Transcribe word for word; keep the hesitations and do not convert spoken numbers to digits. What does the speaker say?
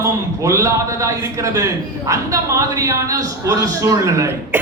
பொல்லாததா இருக்கிறது. அந்த மாதிரியான ஒரு சூழ்நிலை.